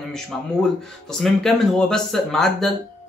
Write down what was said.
مش معمول تصميم كامل، هو بس معدل.